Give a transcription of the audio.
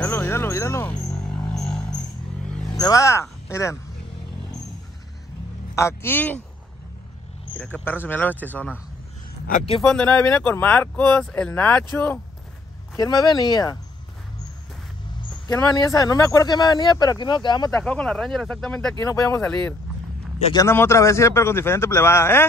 Míralo, míralo, míralo. Plebada, miren. Aquí. Mira qué perro se mira la bestiezona. Aquí fue donde una vez vine con Marcos, el Nacho. ¿Quién más venía? ¿Quién más venía esa? No me acuerdo quién más venía, pero aquí nos quedamos atascados con la Ranger. Exactamente aquí no podíamos salir. Y aquí andamos otra vez, pero con diferente plebada, ¿eh?